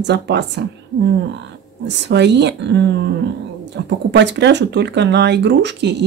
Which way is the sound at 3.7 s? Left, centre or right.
Right.